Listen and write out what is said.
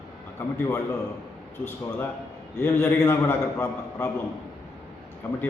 ఆ కమిటీ వాళ్ళు చూసుకోవాలా. ఏం జరిగినా కూడా అక్కడ ప్రాబ్లం కమిటీ.